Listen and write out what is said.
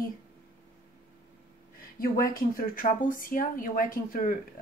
You're working through troubles here. You're working through